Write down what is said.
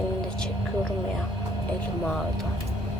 Elimde çekiyorum ya. Elim ağrıdı.